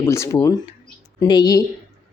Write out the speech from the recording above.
Table spoon నెయ్యి.